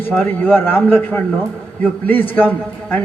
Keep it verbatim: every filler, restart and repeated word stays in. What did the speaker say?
Sorry, you are Ram Lakshman, no? You please come and.